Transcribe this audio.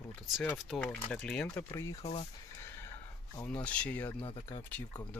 Круто. Це авто для клієнта приїхало. А у нас ще є одна така автівка в